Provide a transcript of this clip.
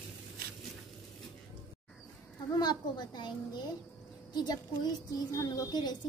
अब हम आपको बताएंगे कि जब कोई चीज़ हम लोगों के रेसिंग।